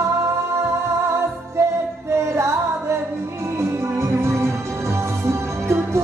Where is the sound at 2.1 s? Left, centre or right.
Right.